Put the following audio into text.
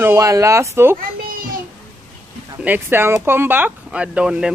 No one last look. Next time I come back, I done them.